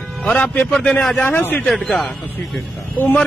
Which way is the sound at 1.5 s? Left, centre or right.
Centre.